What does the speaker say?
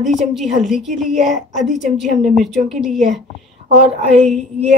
आधी चमची हल्दी की ली है, आधी चमची हमने मिर्चों की ली है और ये।